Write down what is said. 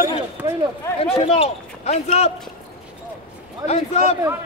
امشي معه. Hands up. Hands up.